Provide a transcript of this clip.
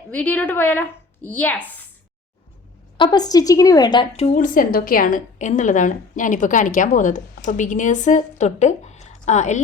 വീഡിയോയിലോട്ട് പോയാലോ? യെസ്. അപ്പോൾ സ്റ്റിച്ചിങ്ങിന് വേണ്ട ടൂൾസ് എന്തൊക്കെയാണ് എന്നുള്ളതാണ് ഞാനിപ്പോൾ കാണിക്കാൻ പോകുന്നത്. അപ്പോൾ ബിഗിനേഴ്സ് തൊട്ട്.